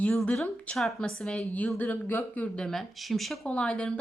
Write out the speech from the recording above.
Yıldırım çarpması ve yıldırım, gök gürleme, şimşek olaylarında